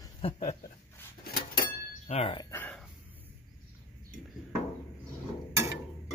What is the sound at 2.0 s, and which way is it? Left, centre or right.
Speech, left.